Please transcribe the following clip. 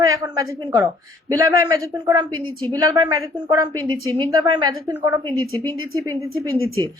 ভাই এখন magic pin করো। বিলাল ভাই ম্যাজিক পিন করো, আমি পিন দিচ্ছি। বিলাল ভাই ম্যাজিক পিন করো, আমি পিন দিচ্ছি। মিন্দার ভাই ম্যাজিক পিন করো, পিন দিচ্ছি, পিন দিচ্ছি, পিন দিচ্ছি, পিন দিচ্ছি।